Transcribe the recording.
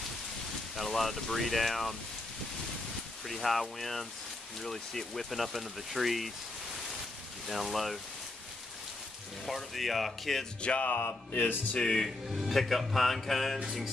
Got a lot of debris down, pretty high winds. You really see it whipping up into the trees. Get down low. Part of the kids' job is to pick up pine cones. You can